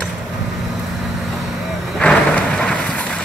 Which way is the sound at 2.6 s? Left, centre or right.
Centre.